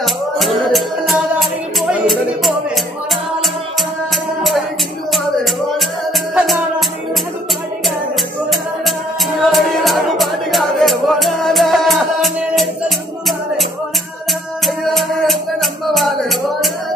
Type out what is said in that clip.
నాదానికి పోయి పోవే.